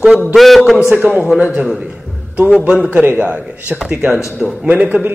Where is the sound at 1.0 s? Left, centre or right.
Right.